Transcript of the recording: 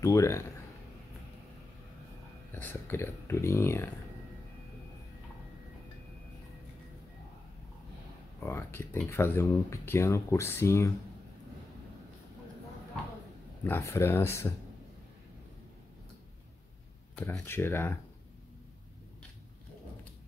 Essa criaturinha. Ó, aqui tem que fazer um pequeno cursinho na França para tirar.